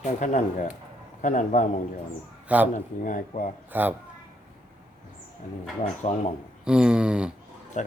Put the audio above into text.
จังคันนั้นก็คันนั้นว่างหม่องเดียวนี่ ครับ คันนั้นสิง่ายกว่า ครับ อันนี้ว่างสองหม่อง อืม แต่